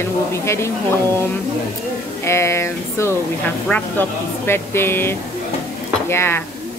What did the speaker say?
And we'll be heading home. And so we have wrapped up his birthday. Yeah.